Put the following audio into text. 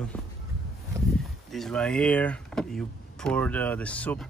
This right here, you pour the soup.